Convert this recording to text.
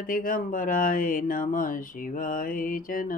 दिगंबराय नमः शिवाय च।